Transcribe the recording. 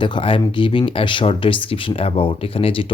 দেখো, I am giving a short description about, এখানে যে।